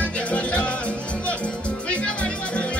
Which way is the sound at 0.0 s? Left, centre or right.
Left.